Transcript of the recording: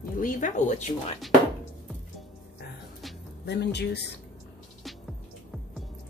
You leave out what you want. Lemon juice.